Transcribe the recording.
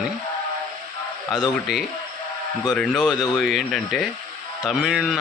అదొకటి. ఇంకో రెండవది ఏంటంటే తమిళ.